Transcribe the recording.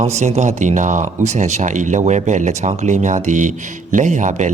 ဆင်းသွားသည့်နောက် ဦးဆန်ရှာ၏လက်ဝဲဘက်လက်ချောင်းကလေးများသည် လက်ယာဘက်။